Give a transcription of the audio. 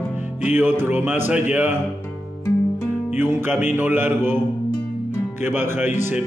y otro más allá, y un camino largo que baja y se